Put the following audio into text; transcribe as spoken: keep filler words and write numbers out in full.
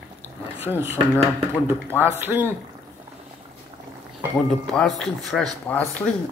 Okay, so now put the parsley in. Put the parsley, fresh parsley.